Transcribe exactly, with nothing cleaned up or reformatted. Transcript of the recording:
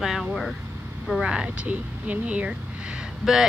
Flower variety in here. But